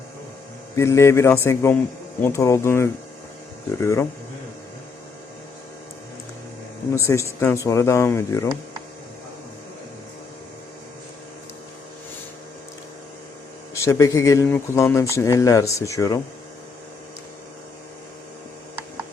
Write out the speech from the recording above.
Bir L1 asenkron motor olduğunu görüyorum. Bunu seçtikten sonra devam ediyorum. Şebeke gerilimi kullandığım için 50 Hz seçiyorum.